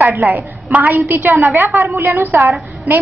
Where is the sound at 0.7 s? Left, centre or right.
Right.